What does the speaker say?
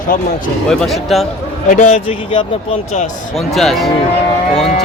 সব মাংস। ওই পাশেরটা? এটা হচ্ছে কি আপনার 50। 50।